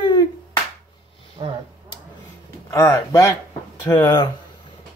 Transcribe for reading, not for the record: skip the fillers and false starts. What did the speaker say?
All right. All right, back to.